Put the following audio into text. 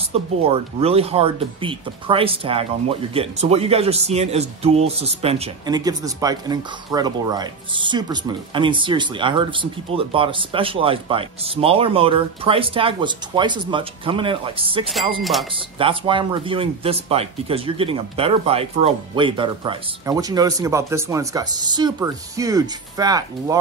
The board, really hard to beat the price tag on what you're getting. So what you guys are seeing is dual suspension, and it gives this bike an incredible ride. Super smooth. I mean, seriously, I heard of some people that bought a Specialized bike, smaller motor, price tag was twice as much, coming in at like 6,000 bucks. That's why I'm reviewing this bike, because you're getting a better bike for a way better price. Now, what you're noticing about this one, it's got super huge, fat, large